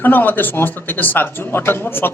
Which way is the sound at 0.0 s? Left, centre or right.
Left.